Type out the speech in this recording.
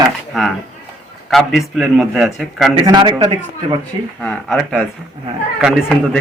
হ্যাঁ, কার্ভ ডিসপ্লের মধ্যে আছে। এখানে আরেকটা দেখতে পাচ্ছি। হ্যাঁ, আরেকটা আছে। কন্ডিশন তো।